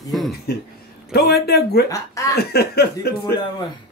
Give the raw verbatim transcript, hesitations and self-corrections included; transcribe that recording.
Towedde ggwe. Ndi ku mulamwa.